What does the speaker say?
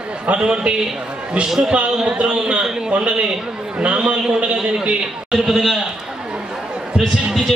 అటువంటి విష్ణు పాద ముద్ర ఉన్న కొండని నామాల కొండగా దీనికి తిరుపతిగా ప్రసిద్ధి.